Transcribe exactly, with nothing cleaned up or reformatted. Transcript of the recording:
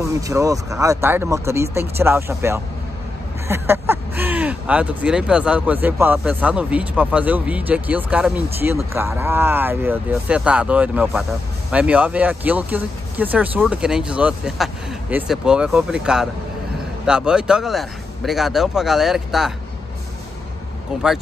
Mentiroso, cara. Ah, é tarde, motorista tem que tirar o chapéu. Ah, eu tô conseguindo nem pensar, eu comecei a pensar no vídeo pra fazer o vídeo aqui, os caras mentindo, cara. Ai, meu Deus, você tá doido, meu patrão. Mas melhor ver aquilo que, que ser surdo, que nem diz outro. Esse povo é complicado. Tá bom então, galera? Obrigadão pra galera que tá compartilhando.